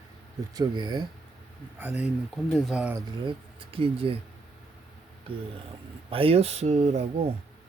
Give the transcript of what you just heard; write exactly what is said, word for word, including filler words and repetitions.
이쪽에 안에 있는 콘덴서들을 특히 이제 그 바이어스라고.